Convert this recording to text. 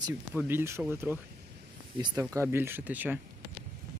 Побільшало трохи. І ставка більше тече.